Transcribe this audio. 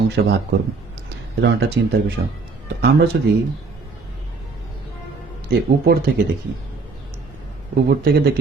অংশে ভাগ করব, এটা অনেকটা চিন্তার বিষয়। তো আমরা যদি এই উপর থেকে দেখি, উপর থেকে দেখলে।